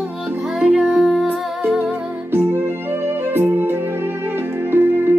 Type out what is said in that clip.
घर।